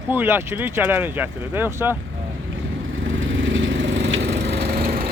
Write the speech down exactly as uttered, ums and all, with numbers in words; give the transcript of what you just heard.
Bu il əkilir, gələn il gətirir də, yoxsa?